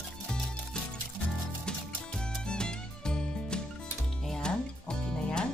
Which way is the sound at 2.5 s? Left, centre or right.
Centre.